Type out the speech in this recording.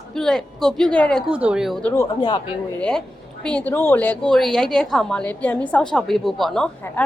ကိုပြုခဲ့တဲ့ကုသိုလ်တွေကိုသူတို့အမျှပေးဝေတယ်ပြီးရင်သူတို့ကိုလည်းကိုရီရိုက်တဲ့အခါမှာလည်းပြန်ပြီးစောင့်ရှောက်ပေးဖို့ပေါ့နော်အဲ။